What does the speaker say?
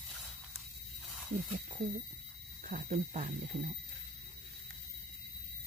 มีแพ็คคู่ ขาต้นปาล์มเลยพี่น้อง